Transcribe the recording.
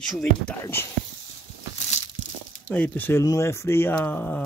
Chover de tarde. Aí, pessoal, ele não é freio a